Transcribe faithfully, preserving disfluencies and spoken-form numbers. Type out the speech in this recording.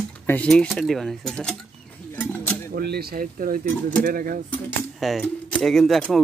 Machine study বানাইছে sir. পল্লী সাহিত্যের ঐতিহ্য ধরে রাখা হচ্ছে। হ্যাঁ, এ কিন্তু এখন।